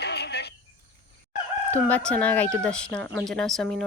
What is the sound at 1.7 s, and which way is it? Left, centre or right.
Speech, centre.